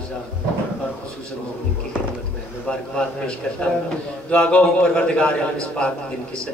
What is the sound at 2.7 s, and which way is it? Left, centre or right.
A man's voice, centre.